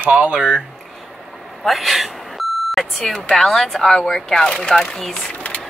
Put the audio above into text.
Holler. What? To balance our workout, we got these.